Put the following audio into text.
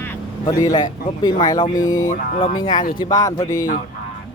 พอดีแหละเพราะปีใหม่เรามีงานอยู่ที่บ้านพอดี เตาถ่าน